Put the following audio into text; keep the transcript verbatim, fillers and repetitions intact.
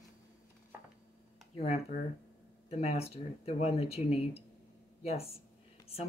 Your emperor, the master, the one that you need. Yes. Someone.